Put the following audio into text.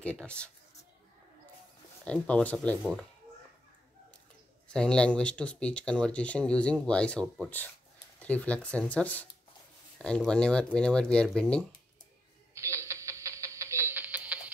Indicators and power supply board. Sign language to speech conversation using voice outputs. 3 flux sensors, and whenever we are bending.